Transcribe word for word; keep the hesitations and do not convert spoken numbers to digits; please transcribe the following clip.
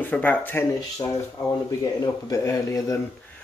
For about ten-ish, so I want to be getting up a bit earlier than